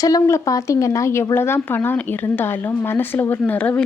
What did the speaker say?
சிலவங்களை பார்த்தீங்கன்னா எவ்வளோதான் பணம் இருந்தாலும் மனசில் ஒரு நிறைவு.